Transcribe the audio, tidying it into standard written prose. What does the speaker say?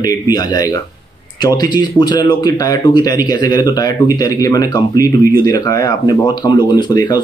Date भी आ जाएगा। चौथी चीज़ पूछ रहे हैं लोग कि टियर 2 की तैयारी कैसे करें, तो टियर 2 की तैयारी के लिए मैंने कंप्लीट वीडियो दे रखा है, आपने बहुत कम लोगों ने इसको देखा। उस